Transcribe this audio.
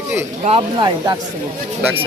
গাব নাই, ডাকছে। ডাকছে।